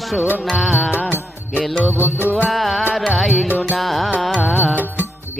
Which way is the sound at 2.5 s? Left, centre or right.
Centre.